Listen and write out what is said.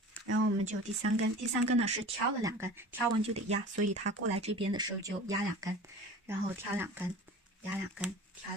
然后我们就第三根，第三根呢是挑了两根，挑完就得压，所以它过来这边的时候就压两根，然后挑两根，压两根，挑。